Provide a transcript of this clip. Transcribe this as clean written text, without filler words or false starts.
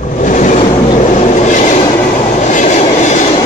(no speech)